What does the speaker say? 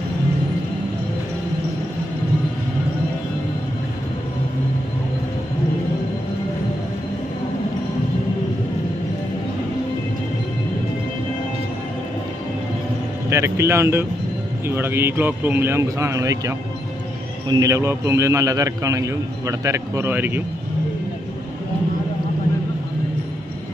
തിരക്കില്ലാണ്ട് ഇവിടെ ഈ ക്ലോക്ക് റൂമിൽ നമുക്ക് സാധനങ്ങൾ വയ്ക്കാം. മുന്നിലെ ക്ലോക്ക് റൂമിൽ നല്ല തിരക്കാണെങ്കിലും ഇവിടെ തിരക്ക് കുറവായിരിക്കും.